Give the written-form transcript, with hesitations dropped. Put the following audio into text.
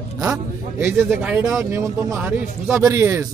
হ্যাঁ, এই যে গাড়িটা নিমন্ত্রণ হারিয়ে সোজা বেরিয়ে এসেছে।